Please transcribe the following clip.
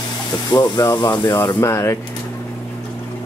The float valve on the automatic.